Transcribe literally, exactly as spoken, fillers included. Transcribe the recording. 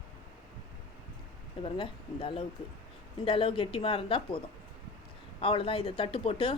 இது பாருங்க, இந்த அளவுக்கு இந்த அளவுக்கு கெட்டிமாக இருந்தால் போதும். அவ்வளோதான். இதை தட்டு போட்டு.